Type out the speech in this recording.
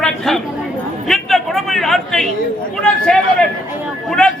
வணக்கம். இந்த குணமொழி நாட்டை குணசேகரன்.